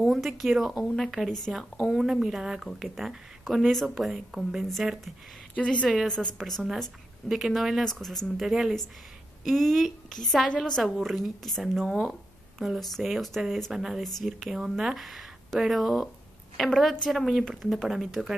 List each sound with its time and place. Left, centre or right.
0.0 s speech: centre
5.6 s speech: centre
7.2 s speech: centre
7.8 s speech: centre
8.4 s speech: centre